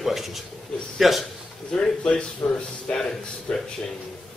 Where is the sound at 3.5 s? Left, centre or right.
Left.